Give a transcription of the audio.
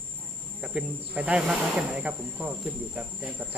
จะเป็นไปได้มากน้อยแค่ไหนครับ ผมก็ขึ้นอยู่กับแรงศรัทธา